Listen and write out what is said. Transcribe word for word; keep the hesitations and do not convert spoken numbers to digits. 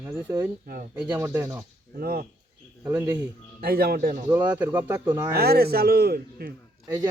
দিছুন। হ্যাঁ। এই যে আমার দেন। ন। চালুন দেখি। এই যে আমার ন। জোলা রাতের গপ থাকতো না। আরে চালুন। এই যে।